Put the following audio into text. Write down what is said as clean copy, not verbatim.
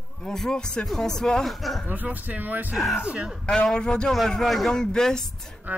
Bonjour, c'est François. Bonjour, c'est moi, c'est Lucien. Alors aujourd'hui, on va jouer à Gang Beasts.